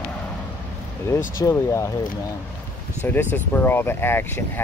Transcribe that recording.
It is chilly out here, man. So this is where all the action